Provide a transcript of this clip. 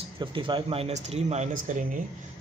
55 minus 3 minus करेंगे।